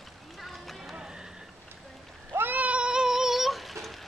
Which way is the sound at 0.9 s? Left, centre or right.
Centre.